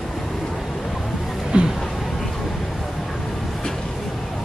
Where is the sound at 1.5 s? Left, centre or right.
Right.